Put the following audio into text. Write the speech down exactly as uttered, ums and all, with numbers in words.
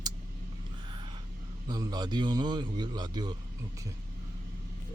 그다음 라디오는 여기 라디오 이렇게.